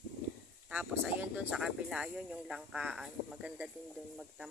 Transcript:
Tapos ayun dun sa kabila, ayun yung langkaan. Maganda din dun magtambay.